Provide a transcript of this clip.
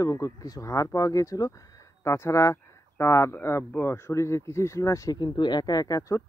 এবং কিছু হাড় পাওয়া গিয়েছিল। তাছাড়া তার শরীরে কিছুই ছিল না, সে কিন্তু একা একা ছোট্ট।